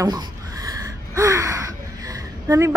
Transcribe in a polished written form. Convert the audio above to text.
Nani.